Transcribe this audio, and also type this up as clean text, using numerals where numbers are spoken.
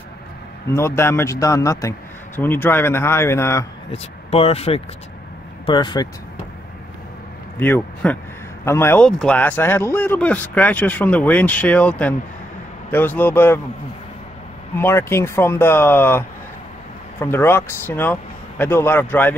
No damage done, nothing. So when you drive in the highway now, it's perfect, perfect view. On my old glass, I had a little bit of scratches from the windshield, and there was a little bit of marking from the rocks, you know. I do a lot of driving.